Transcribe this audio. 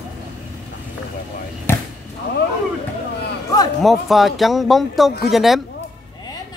Một pha chắn bóng tốt của Danh Em.